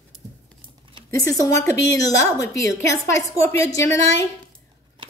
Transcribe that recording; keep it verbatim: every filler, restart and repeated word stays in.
This is someone could be in love with you. Cancer, Pisces, Scorpio, Gemini.